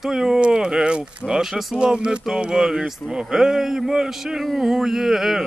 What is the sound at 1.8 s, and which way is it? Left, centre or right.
Speech, centre.